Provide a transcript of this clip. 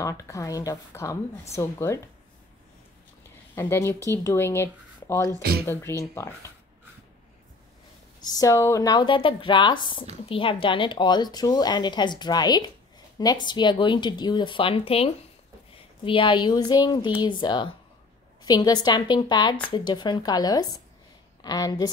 Not kind of come so good. And then you keep doing it all through the green part. So now that the grass, we have done it all through and it has dried. Next we are going to do the fun thing. We are using these finger stamping pads with different colors, and this